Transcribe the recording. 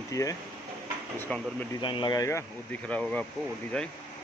है, इसका अंदर में डिज़ाइन लगाएगा, वो दिख रहा होगा आपको वो डिज़ाइन।